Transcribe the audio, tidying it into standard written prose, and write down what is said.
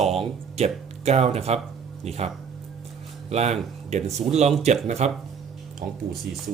2 7 9 นะครับนี่ครับ ล่างเด่น0รอง7นะครับ ของปู่